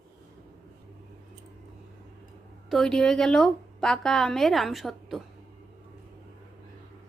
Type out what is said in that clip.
তৈরি হয়ে গেল পাকা আমের আমসত্ত্ব।